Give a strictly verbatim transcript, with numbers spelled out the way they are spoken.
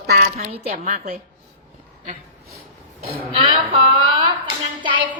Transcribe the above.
ตาทางนี้แจ่มมากเลย อ่ะ เอาขอกำลังใจ